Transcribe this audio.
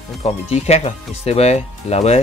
Còn vị trí khác rồi như CB, LB.